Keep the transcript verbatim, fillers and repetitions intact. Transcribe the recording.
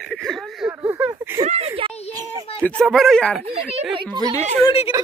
सबर हो यार, वीडियो शुरू नहीं की।